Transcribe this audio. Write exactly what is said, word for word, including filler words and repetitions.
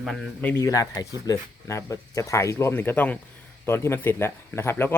มันไม่มีเวลาถ่ายคลิปเลยนะครับจะถ่ายอีกรอบหนึ่งก็ต้องตอนที่มันเสร็จแล้วนะครับแล้วก็